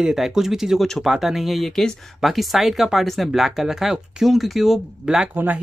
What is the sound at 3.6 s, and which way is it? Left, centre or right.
Speech, centre.